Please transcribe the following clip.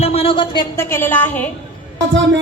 मनोगत व्यक्त केलेलं आहे.